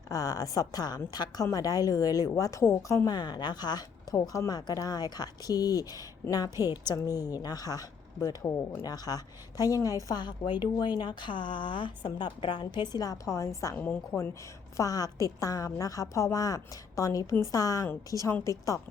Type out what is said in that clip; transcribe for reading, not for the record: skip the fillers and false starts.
สอบถามทักเข้ามาได้เลย หรือว่าโทรเข้ามานะคะ โทรเข้ามาก็ได้ค่ะ ที่หน้าเพจจะมีนะคะ เบอร์โทรนะคะ ถ้ายังไงฝากไว้ด้วยนะคะสำหรับร้านเพชรศิลาพรสังมงคลฝากติดตามนะคะ เพราะว่าตอนนี้เพิ่งสร้างที่ช่อง TikTok.